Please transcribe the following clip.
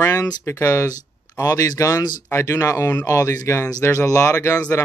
Friends, because all these guns, I do not own all these guns. There's a lot of guns that